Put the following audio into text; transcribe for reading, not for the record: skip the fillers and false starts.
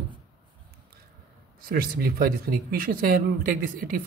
So let's simplify this one equation. So here we will take this 85.